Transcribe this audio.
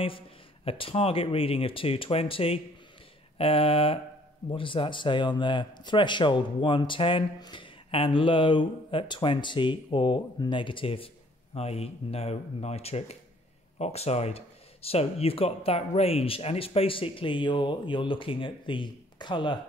A target reading of 220. What does that say on there? Threshold 110 and low at 20 or negative, i.e. no nitric oxide. So you've got that range, and it's basically you're looking at the color.